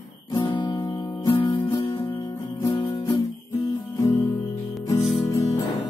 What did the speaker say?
(no speech)